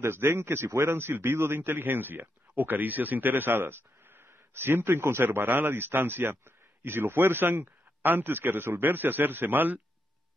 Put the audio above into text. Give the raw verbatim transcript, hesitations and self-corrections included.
Desdén que si fueran silbido de inteligencia o caricias interesadas. Siempre conservará la distancia, y si lo fuerzan, antes que resolverse hacerse mal,